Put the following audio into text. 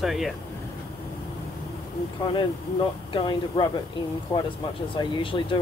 So yeah, I'm kind of not going to rub it in quite as much as I usually do.